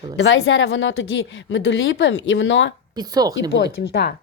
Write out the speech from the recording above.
Давай зараз воно тоді ми доліпимо і воно і Підсохне буде. потім, так.